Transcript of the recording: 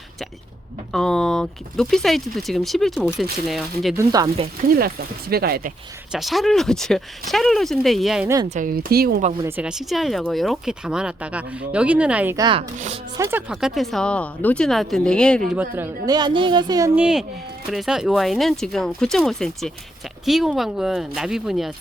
자, 높이 사이즈도 지금 11.5cm네요. 이제 눈도 안 배. 큰일 났어. 집에 가야 돼. 자, 샤를로즈. 샤를로즈인데 이 아이는 저기 D 공방분에 제가 식재하려고 이렇게 담아놨다가 여기 있는 아이가 살짝 바깥에서 노지 놔둔 냉해를 입었더라고요. 네, 안녕히 가세요, 언니. 그래서 이 아이는 지금 9.5cm. 자, D 공방분 나비분이었어요.